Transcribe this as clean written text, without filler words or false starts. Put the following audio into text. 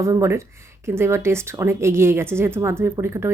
নভেম্বরের, কিন্তু এবার টেস্ট অনেক এগিয়ে গেছে, যেহেতু মাধ্যমিক পরীক্ষাটাও।